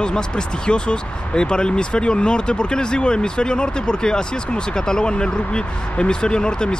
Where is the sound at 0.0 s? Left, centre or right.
Left.